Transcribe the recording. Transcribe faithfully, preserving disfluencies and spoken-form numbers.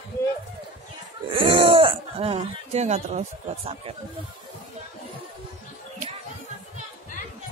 Nah, dia nggak terlalu buat sakit.